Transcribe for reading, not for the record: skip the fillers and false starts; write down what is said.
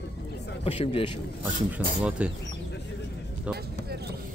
80. 80 zł. To.